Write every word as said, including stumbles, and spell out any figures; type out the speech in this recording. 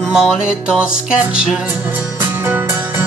Monitor sketche.